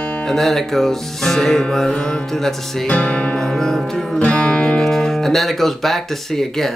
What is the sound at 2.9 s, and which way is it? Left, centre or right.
Music, left.